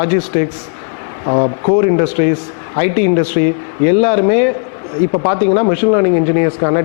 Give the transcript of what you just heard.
Logistics, core industries, IT industry எல்லாருமே இப்போ பார்த்தீங்கன்னா மிஷின் லேர்னிங் இன்ஜினியர்ஸ்க்கான.